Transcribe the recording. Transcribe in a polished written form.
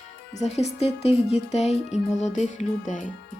Захисти тих дітей і молодих людей.